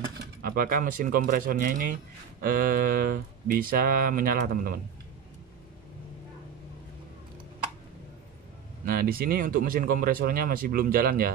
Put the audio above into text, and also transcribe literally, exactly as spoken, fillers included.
Apakah mesin kompresornya ini eh, bisa menyala teman-teman. Nah, di sini untuk mesin kompresornya masih belum jalan ya.